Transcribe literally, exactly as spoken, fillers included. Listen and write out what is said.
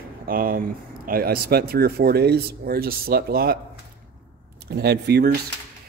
Um, I, I spent three or four days where I just slept a lot and had fevers.